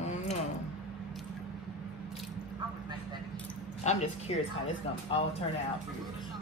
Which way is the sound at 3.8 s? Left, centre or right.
Left.